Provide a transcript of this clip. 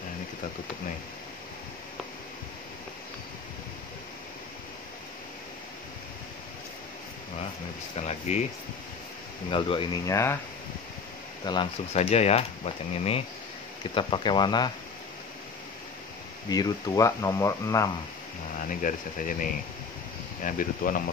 Nah, ini kita tutup nih. Nah, ini bersihkan lagi. Tinggal dua ininya. Kita langsung saja ya buat yang ini. Kita pakai warna biru tua nomor 6. Nah, ini garisnya saja nih. Ya, biru tua nomor